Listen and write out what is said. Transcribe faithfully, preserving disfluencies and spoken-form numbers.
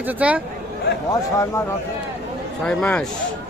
চাচা? ছয় মাস। ছয় মাস।